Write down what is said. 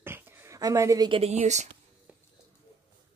I might even get a use.